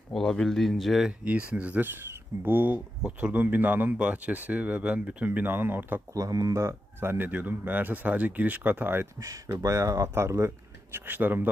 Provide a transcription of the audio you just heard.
Olabildiğince iyisinizdir. Bu oturduğum binanın bahçesi ve ben bütün binanın ortak kullanımında zannediyordum. Meğerse sadece giriş kata aitmiş ve bayağı atarlı çıkışlarım da.